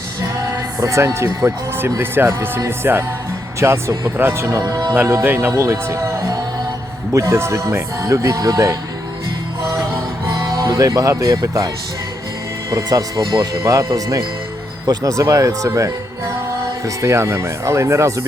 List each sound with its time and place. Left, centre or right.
0.8 s speech: right
5.2 s speech: right
10.2 s music: right
11.4 s speech: right
12.7 s speech: right